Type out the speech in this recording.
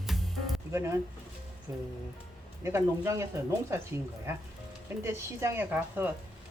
이거는 내가 농장에서 농사 지은 거야. 근데 시장에 가서